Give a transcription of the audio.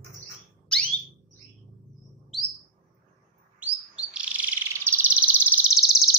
(no speech)